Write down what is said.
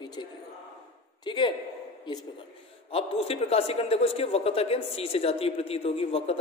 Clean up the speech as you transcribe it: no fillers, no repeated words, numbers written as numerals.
पीछे की ओर, ठीक है, इस प्रकार। अब दूसरी प्रकाशीय किरण देखो, इसकी वक्रता किरण सी से जाती हुई प्रतीत होगी, वक्रता।